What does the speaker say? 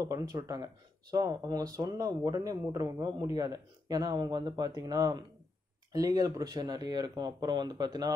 போகிறேன்னு சொல்லிட்டாங்க. ஸோ அவங்க சொன்ன உடனே மூட முடியாது. ஏன்னா அவங்க வந்து பார்த்திங்கன்னா லீகல் ப்ரொசீஜர் நிறைய இருக்கும். அப்புறம் வந்து பார்த்திங்கன்னா.